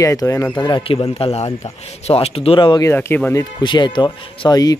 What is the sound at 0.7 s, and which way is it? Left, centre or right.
Speech, left.